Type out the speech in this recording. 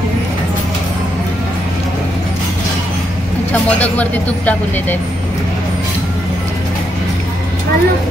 अच्छा, मोदकवरती तूप टाकून देत आहेत.